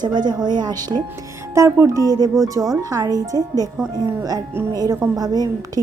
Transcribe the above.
ভাজা হয়ে আসলে তারপর দিয়ে দেব জল। আর এই যে দেখো এরকমভাবে ঠিক।